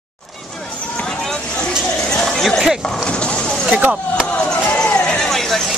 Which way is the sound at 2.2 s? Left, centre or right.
Centre.